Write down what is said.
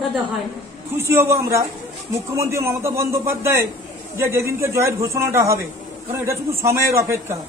হয়। খুশি হব আমরা মুখ্যমন্ত্রী মমতা বন্দ্যোপাধ্যায় যে যেদিনকে জয়ের ঘোষণাটা হবে, কারণ এটা শুধু সময়ের অপেক্ষা।